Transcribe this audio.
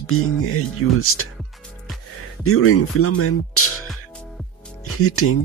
Being used. During filament heating,